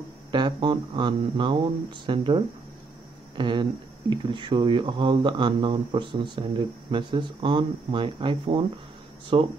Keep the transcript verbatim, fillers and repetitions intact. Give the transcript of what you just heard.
Tap on unknown sender and it will show you all the unknown person sended message on my iPhone. So.